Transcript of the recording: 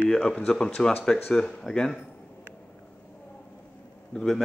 It opens up on two aspects again. A little bit.